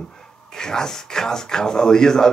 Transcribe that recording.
Krass, krass, krass. Also hier ist alles.